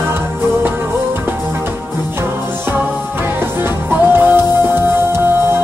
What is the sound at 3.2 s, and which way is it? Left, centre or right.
Music, right.